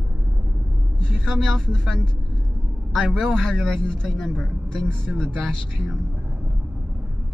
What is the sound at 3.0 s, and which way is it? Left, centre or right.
Speech, centre.